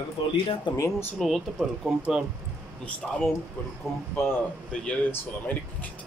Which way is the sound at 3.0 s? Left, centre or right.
Centre.